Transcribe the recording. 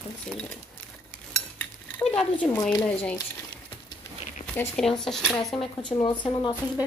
Pra vocês verem. Cuidado de mãe, né, gente? E as crianças crescem, mas continuam sendo nossos bebês.